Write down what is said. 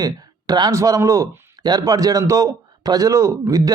ట్రాన్స్ఫారంలు ఏర్పాటు చేయడంతో ప్రజలు, విద్యార్థులు.